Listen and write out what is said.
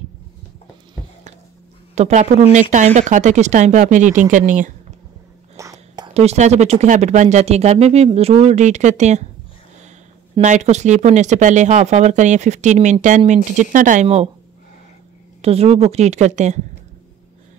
तो प्रॉपर उन्होंने एक टाइम रखा था कि इस टाइम पर आपने रीडिंग करनी है। तो इस तरह से बच्चों की हैबिट बन जाती है। घर में भी ज़रूर रीड करते हैं। नाइट को स्लीप होने से पहले हाफ आवर करें, 15 मिनट, 10 मिनट, जितना टाइम हो तो ज़रूर बुक रीड करते हैं।